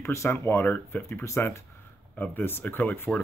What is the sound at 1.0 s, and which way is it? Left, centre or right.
Speech, left.